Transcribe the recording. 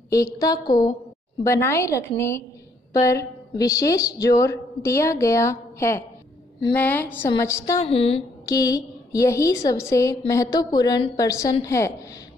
एकता को बनाए रखने पर विशेष जोर दिया गया है। मैं समझता हूँ कि यही सबसे महत्वपूर्ण प्रश्न है।